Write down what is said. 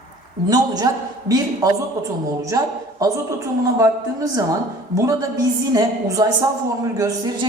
Ne olacak? Bir azot atomu olacak. Azot atomuna baktığımız zaman burada biz yine uzaysal formül gösterecek.